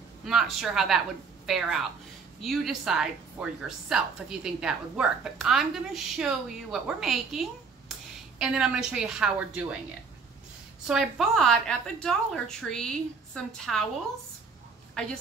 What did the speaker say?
I'm not sure how that would fare out. You decide for yourself if you think that would work. But I'm going to show you what we're making, and then I'm going to show you how we're doing it. So I bought at the Dollar Tree some towels. I just